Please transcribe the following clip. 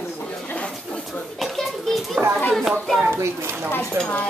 I can help. All right, wait, wait, no.